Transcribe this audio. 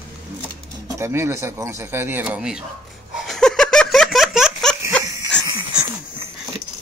También les aconsejaría lo mismo.